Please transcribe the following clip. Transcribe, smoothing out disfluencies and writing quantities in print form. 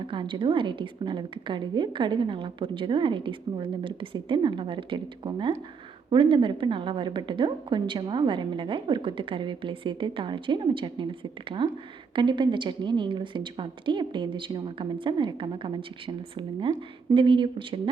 காஞ்சதும் அரை டீஸ்பூன் அளவுக்கு கடுகு, கடுகு நல்லா பொரிஞ்சதும் அரை டீஸ்பூன் உளுந்தம்பருப்பு சேர்த்து நல்லா வறுத்து எடுத்துக்கோங்க. உளுந்தம்பருப்பு நல்லா வறுபட்டதும் கொஞ்சமாக வரமிளகாய், ஒரு கொத்து கருவேப்பிலை சேர்த்து தாளித்து நம்ம சட்னியில் சேர்த்துக்கலாம். கண்டிப்பாக இந்த சட்னியை நீங்களும் செஞ்சு பார்த்துட்டு எப்படி இருந்துச்சுன்னு உங்கள் கமெண்ட்ஸை மறக்காமல் கமெண்ட் செக்ஷனில் சொல்லுங்கள். இந்த வீடியோ பிடிச்சிருந்தா